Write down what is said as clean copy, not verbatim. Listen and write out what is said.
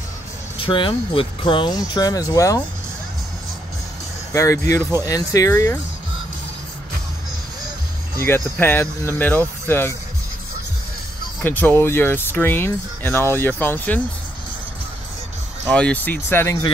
Trim with chrome trim as well. Very beautiful interior. You got the pad in the middle to control your screen and all your functions. All your seat settings are